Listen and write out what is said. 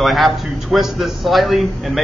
So I have to twist this slightly and make